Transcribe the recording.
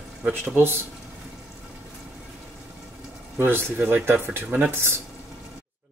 Vegetables. We'll just leave it like that for 2 minutes.